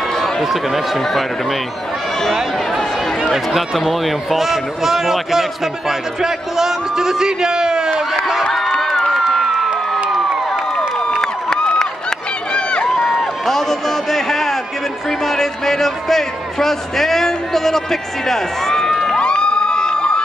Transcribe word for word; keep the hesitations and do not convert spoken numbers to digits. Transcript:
Looks like an X-Wing fighter to me. It's not the Millennium Falcon. It looks more like an X-Wing fighter. The track belongs to the seniors. All the love they have given Fremont is made of faith, trust, and a little pixie dust.